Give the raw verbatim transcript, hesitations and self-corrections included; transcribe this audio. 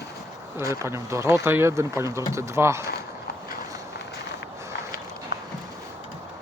Panią Dorotę jeden, panią Dorotę dwa.